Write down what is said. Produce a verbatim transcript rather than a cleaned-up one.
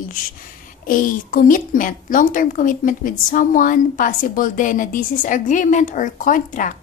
A commitment, long-term commitment with someone, possible din na this is agreement or contract.